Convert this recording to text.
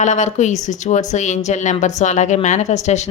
చాలా వరకు ఈ switch words, Angel numbers, అలాగే మేనిఫెస్టేషన్.